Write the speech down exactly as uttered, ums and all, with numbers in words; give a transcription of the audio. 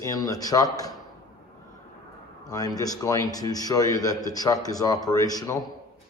In the chuck. I'm just going to show you that the chuck is operational.